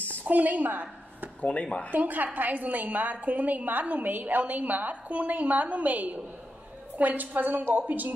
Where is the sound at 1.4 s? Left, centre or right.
Left.